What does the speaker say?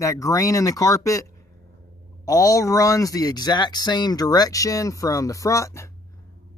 That grain in the carpet all runs the exact same direction from the front.